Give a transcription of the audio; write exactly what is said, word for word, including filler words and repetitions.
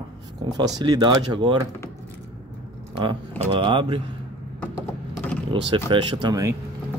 Com facilidade agora. Ó, ela abre e você fecha também.